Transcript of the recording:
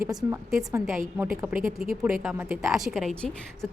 आधीपासून तेच म्हणते आई, मोठे कपडे घेतले की पुढे कामात येतं, अशी करायची. सो.